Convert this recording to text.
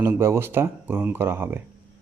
ব্যবস্থা গ্রহণ করা হবে।